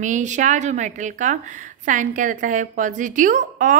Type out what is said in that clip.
हमेशा जो मेटल का साइन क्या रहता है? पॉजिटिव।